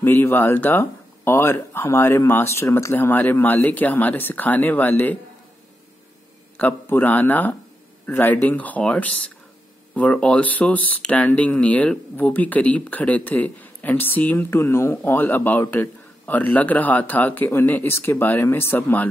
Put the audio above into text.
मेरी वालदा और हमारे मास्टर, मतलब हमारे मालिक या हमारे सिखाने वाले का पुराना riding horse, were also standing near, वो भी करीब खड़े थे, and seemed to know all about it, और लग रहा था कि उन्हें इसके बारे में सब मालूम।